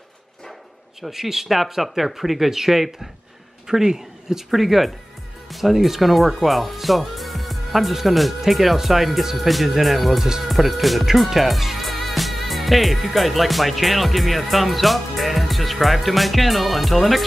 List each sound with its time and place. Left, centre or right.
1.0 s speech: centre